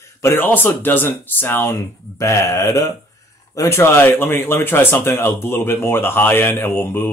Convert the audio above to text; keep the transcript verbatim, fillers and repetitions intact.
But it also doesn't sound bad. Let me try, let me, let me try something a little bit more at the high end, and we'll move.